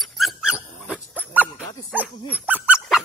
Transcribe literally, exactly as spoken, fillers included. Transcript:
Right here. I can see it from here.